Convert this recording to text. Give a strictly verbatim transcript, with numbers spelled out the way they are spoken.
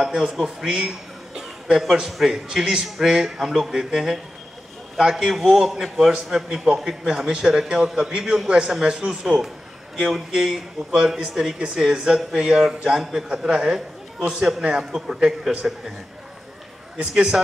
आते हैं उसको free pepper spray, chilli spray हम लोग देते हैं, ताकि वो अपने पर्स में, अपनी पॉकेट में हमेशा रखें और कभी भी उनको ऐसा महसूस हो कि उनके ऊपर इस तरीके से इज्जत पे या जान पे खतरा है तो उससे अपने आप को प्रोटेक्ट कर सकते हैं। इसके साथ।